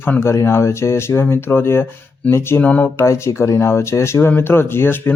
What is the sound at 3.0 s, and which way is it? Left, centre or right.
Speech, left.